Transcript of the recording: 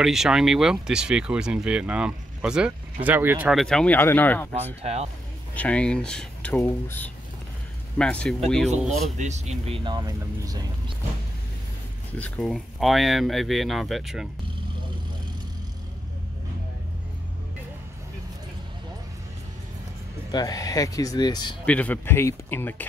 What are you showing me, Will? This vehicle is in Vietnam. Was it? Is that what you're trying to tell me? I don't know. Vung Tau. Chains, tools, massive wheels. But there was a lot of this in Vietnam in the museums. This is cool. I am a Vietnam veteran. What the heck is this? Bit of a peep in the